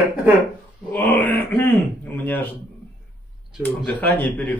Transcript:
У меня аж дыхание.